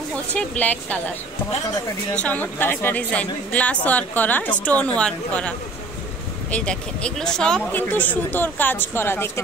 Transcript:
হচ্ছে black colour, চমৎকার একটা design, glass work করা, স্টোন ওয়ার্ক করা। এই দেখেন, এগুলো সব কিন্তু সুতোর কাজ করা, দেখতে।